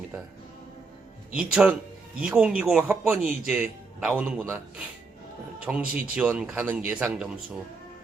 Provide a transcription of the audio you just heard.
2020 학번이 이제 나오는구나. 정시 지원 가능 예상 점수.